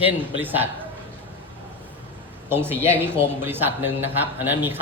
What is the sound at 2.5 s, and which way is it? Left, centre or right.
A man's voice, centre.